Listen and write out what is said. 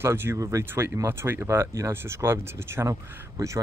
Loads of you were retweeting my tweet about, you know, subscribing to the channel, which